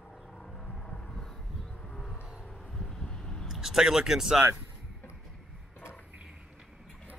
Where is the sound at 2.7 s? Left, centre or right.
Centre.